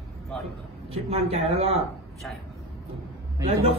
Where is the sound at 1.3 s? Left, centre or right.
Right.